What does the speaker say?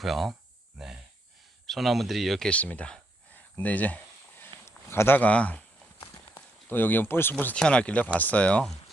고요. 네. 소나무들이 이렇게 있습니다. 근데 이제 가다가 또 여기 뿔쑥뿔쑥 튀어나왔길래 봤어요.